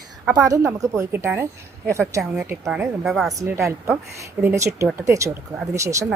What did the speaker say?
അപ്പോൾ അതും നമുക്ക് പോയി കിട്ടാൻ എഫക്റ്റ് ആവുന്ന ടിപ്പാണ്. നമ്മുടെ വാസലിന്റെ അല്പം ഇതിന്റെ ചുറ്റുവട്ടം തേച്ച് കൊടുക്കുക. അതിനുശേഷം.